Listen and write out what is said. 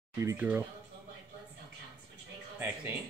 Sweetie girl. Maxine.